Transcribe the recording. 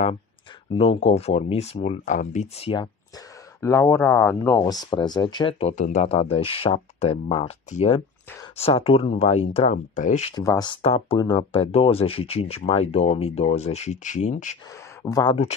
Nonconformismul, ambiția. La ora 19, tot în data de 7 martie, Saturn va intra în Pești, va sta până pe 25 mai 2025, va aduce